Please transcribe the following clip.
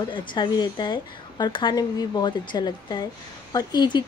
अच्छा भी रहता है और खाने में भी बहुत अच्छा लगता है और इजी।